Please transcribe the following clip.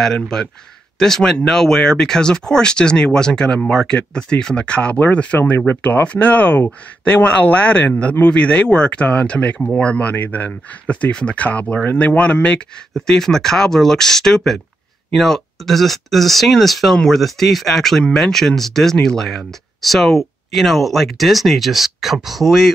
Aladdin, but this went nowhere because, of course, Disney wasn't going to market The Thief and the Cobbler, the film they ripped off. No, they want Aladdin, the movie they worked on, to make more money than The Thief and the Cobbler. And they want to make The Thief and the Cobbler look stupid. You know, there's a scene in this film where the thief actually mentions Disneyland. So, you know, like Disney just completely